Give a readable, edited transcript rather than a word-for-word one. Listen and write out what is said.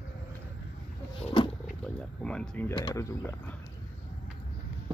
Oh, banyak pemancing jair juga.